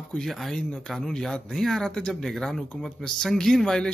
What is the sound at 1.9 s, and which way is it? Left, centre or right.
A man's voice, centre.